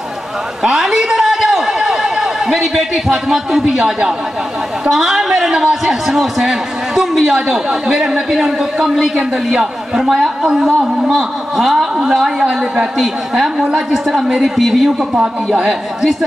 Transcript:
काली इधर आ जाओ, मेरी बेटी फातिमा तू भी आ जा। कहाँ है मेरे नवासे हसन हुसैन, तुम भी आ जाओ। मेरे नबी ने उनको कमली के अंदर लिया, फरमाया अल्लाहुम्मा हाउलाए अहले बैती, ऐ मौला जिस तरह मेरी बीवियों को पाक किया है, जिस तरह।